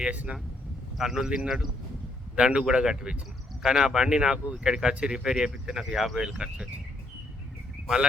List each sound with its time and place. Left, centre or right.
0.0 s speech: centre
0.9 s speech: centre